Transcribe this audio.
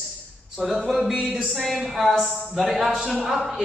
So that will be the same as the reaction at